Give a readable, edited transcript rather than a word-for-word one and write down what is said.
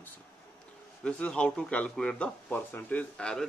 This is how to calculate the percentage error.